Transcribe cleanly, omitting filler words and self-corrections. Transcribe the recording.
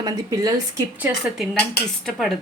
మంది పిల్లలు స్కిప్ చేస్తే తినడానికి ఇష్టపడదు.